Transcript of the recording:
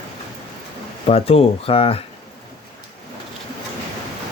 ปลาทูข่า